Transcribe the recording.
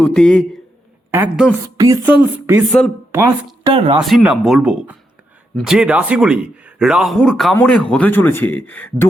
একদম special special 5টা রাশির নাম বলবো, যে রাশিগুলি রাহুর কামড়ে হতে চলেছে।